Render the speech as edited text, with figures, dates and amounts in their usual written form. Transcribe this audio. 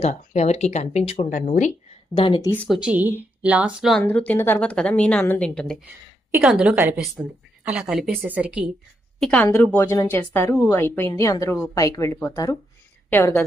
ఎవరికి కనిపించకుండా నూరి దాన్ని తీసుకొచ్చి లాస్ట్లో అందరూ తిన్న తర్వాత కదా మీనా అన్నం తింటుంది, ఇక అందులో కలిపేస్తుంది. అలా కలిపేసేసరికి ఇక అందరూ భోజనం చేస్తారు, అయిపోయింది, అందరూ పైకి వెళ్ళిపోతారు ఎవరి.